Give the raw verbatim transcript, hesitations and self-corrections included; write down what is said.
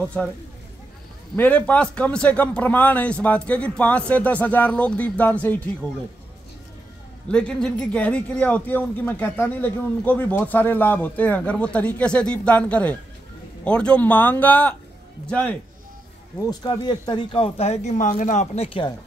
बहुत सारे मेरे पास कम से कम प्रमाण है इस बात के कि पाँच से दस हजार लोग दीपदान से ही ठीक हो गए। लेकिन जिनकी गहरी क्रिया होती है उनकी मैं कहता नहीं, लेकिन उनको भी बहुत सारे लाभ होते हैं अगर वो तरीके से दीपदान करे। और जो मांगा जाए वो उसका भी एक तरीका होता है कि मांगना आपने क्या है।